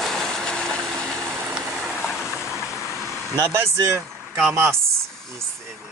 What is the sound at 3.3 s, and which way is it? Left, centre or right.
Speech, right.